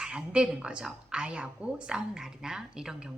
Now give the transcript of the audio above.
안 되는 거죠. 아이하고 싸운 날이나 이런 경우.